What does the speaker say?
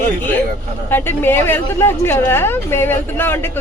అంటే మేము వెళ్తున్నాం కదా, మేము వెళ్తున్నాం అంటే.